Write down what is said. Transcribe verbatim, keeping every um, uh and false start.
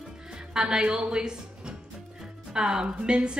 And I always um, mince.